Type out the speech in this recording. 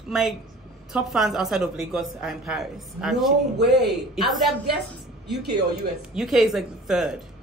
My top fans outside of Lagos are in Paris. Actually. No way. I would have guessed UK or US. UK is like the third.